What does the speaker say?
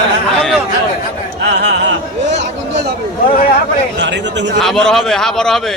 হ্যাঁ, বড় হবে, হ্যাঁ, বড় হবে।